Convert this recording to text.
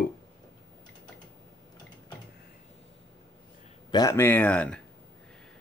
Batman.